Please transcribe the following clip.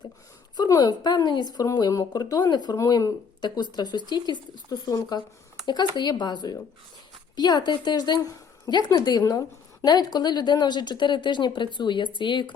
Формуємо впевненість, формуємо кордони, формуємо таку стресостійкість в стосунках, яка стає базою. П'ятий тиждень, як не дивно, навіть коли людина вже 4 тижні працює з цією